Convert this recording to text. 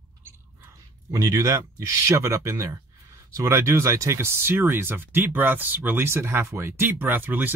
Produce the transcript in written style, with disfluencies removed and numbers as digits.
When you do that, you shove it up in there. So what I do is I take a series of deep breaths, release it halfway. Deep breath, release